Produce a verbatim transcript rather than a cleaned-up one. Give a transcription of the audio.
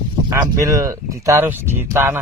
Ambil ditaruh di tanah.